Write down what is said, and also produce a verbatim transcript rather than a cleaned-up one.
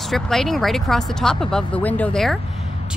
Strip lighting right across the top above the window there.